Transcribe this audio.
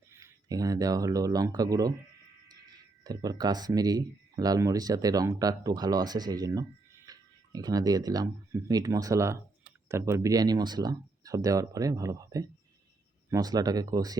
এখানে দেওয়া হলো লঙ্কা গুঁড়ো, তারপর কাশ্মীরি লাল মরিচ, যাতে রঙটা একটু ভালো আসে সেই জন্য। এখানে দিয়ে দিলাম মিট মশলা, তারপর বিরিয়ানি মশলা। সব দেওয়ার পরে ভালোভাবে মশলাটাকে কষিয়ে।